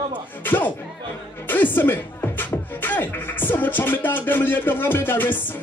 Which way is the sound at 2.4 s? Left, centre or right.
Left.